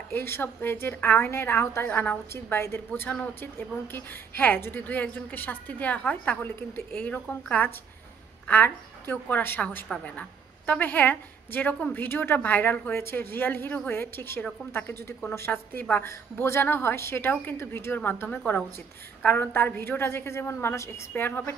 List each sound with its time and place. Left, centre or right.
0.1 s a woman's voice: left
2.3 s a woman's voice: left
9.9 s a woman's voice: centre
10.7 s a woman's voice: left
12.9 s a woman's voice: left
21.1 s a woman's voice: left